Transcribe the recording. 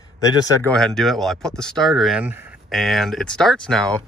They just said, go ahead and do it. Well, I put the starter in and it starts now.